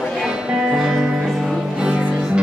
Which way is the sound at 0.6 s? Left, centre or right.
Centre.